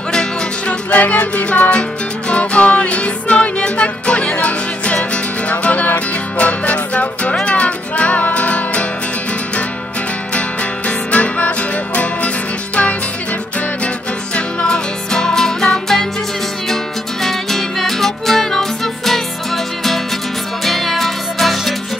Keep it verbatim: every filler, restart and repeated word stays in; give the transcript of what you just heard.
Bryku wśród legend i bajek, powoli i znojnie tak płynie nam życie, na wodach i w portach South Land Life. Smak waszych ust, hiszpańskie dziewczyny, w noc ciemną i złą nam będzie się śnił. Leniwie popłyną znów rejsu godziny, wspomnienia z waszych.